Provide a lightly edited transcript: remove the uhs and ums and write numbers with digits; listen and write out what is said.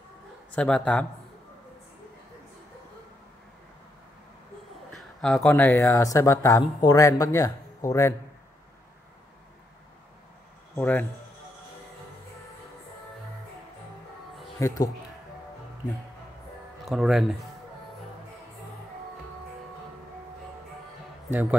Size 38. Con này size 38 Orange bác nhá, Orange. Orange. Hết thuộc. Con Orange này. Đây em quay.